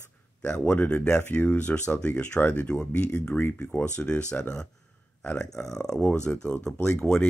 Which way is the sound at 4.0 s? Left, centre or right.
Centre.